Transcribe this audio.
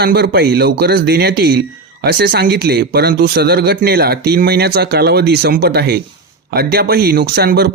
भरपाई लवकरच देण्यात येईल असे सांगितले, परंतु सदर घटनेला 3 महिन्याचा कालावधी संपत आहे. अद्यापही नुकसान भरपाई.